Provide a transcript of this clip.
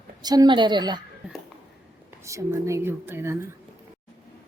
ಚಂದ ಮಾಡ್ಯಾರ ಎಲ್ಲ. ಶಮನ ಇಲ್ಲಿ ಹೋಗ್ತಾ ಇದ್ದಾನ.